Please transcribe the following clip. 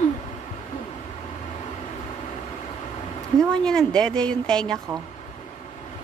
Ginawa niya ng dede yung tenga ko.